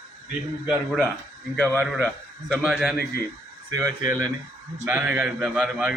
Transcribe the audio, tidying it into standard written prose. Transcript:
దేశ్ముఖ్ గారు కూడా ఇంకా వారు కూడా సమాజానికి సేవ చేయాలని నాన్నగారి వారి మార్గ.